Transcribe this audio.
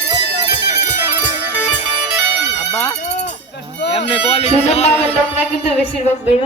আব্বা এমনি কোয়ালিটি। সুজন নামের লোকরা কিন্তু বেশিরভাগ।